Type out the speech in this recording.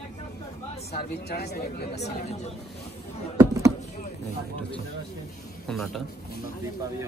Service charge লাগবে না সিলেটের জন্য। এটা হচ্ছে ওনাটা।